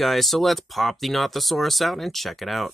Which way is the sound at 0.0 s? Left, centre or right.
Centre.